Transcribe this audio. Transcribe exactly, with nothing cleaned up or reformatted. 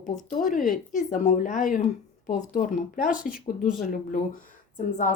Повторюю і замовляю повторну пляшечку. Дуже люблю цим засобом.